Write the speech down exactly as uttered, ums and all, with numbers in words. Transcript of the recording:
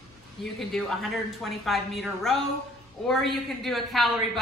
You can do a hundred twenty-five meter row, or you can do a calorie